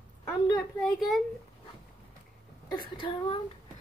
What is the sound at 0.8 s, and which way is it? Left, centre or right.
Speech, centre.